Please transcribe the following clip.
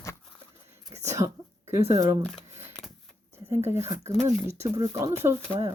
그쵸? 그래서 여러분, 제 생각에 가끔은 유튜브를 꺼놓으셔도 좋아요.